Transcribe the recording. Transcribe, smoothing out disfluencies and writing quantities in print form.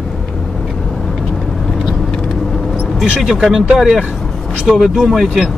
Пишите в комментариях, что вы думаете.